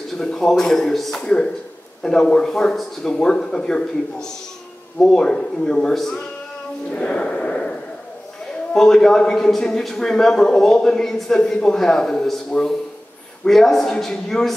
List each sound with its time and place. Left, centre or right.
0.2 s a man's voice: centre
8.7 s a man's voice: centre